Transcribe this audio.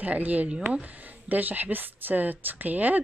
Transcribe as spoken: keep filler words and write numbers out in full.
عليا اليوم. déjà حبست التقياد.